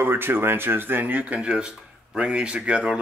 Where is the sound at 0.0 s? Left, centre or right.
Right.